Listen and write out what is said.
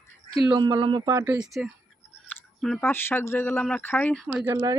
কি লম্বা লম্বা পাট হয়েছে, মানে পাট শাক যেগুলো আমরা খাই ওইগুলো।